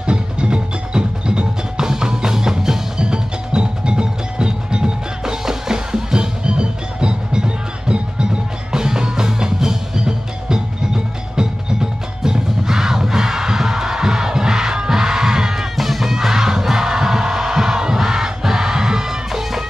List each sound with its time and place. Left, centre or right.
0.0 s music: right
15.7 s music: centre